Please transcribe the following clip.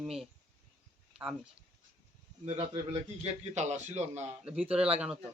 মেয়ে, আমি। রাত্রেবেলা কি গেট কি তালা ছিল না? ভিতরে লাগানো তো।